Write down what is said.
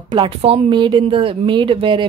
Platform made where.